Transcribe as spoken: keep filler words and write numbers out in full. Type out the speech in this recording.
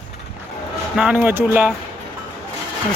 நானும் வச்சுள்ளா.